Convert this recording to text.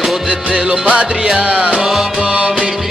Εγώ δεν θέλω πάντρια.